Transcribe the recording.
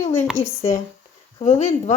І все. Хвилин.